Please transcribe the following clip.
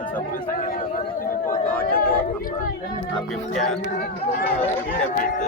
Police सांगितलं होतं की तुम्ही गावाच्या जवळ थांबा, हा बिबट्या फिरतोय.